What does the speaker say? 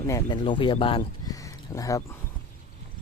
เนี่ยเป็นโรงพยาบาล นะครับ